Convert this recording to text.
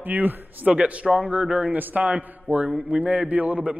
You still get stronger during this time where we may be a little bit